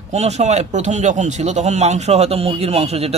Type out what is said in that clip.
কোনো সময় প্রথম যখন ছিল তখন মাংস হয়তো মুরগির মাংস যেটা।